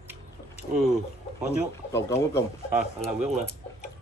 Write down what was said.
Ừ, có trước. Còn câu cuối cùng. À, anh làm biết không nè.